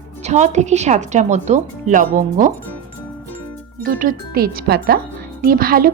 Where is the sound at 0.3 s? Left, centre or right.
Right.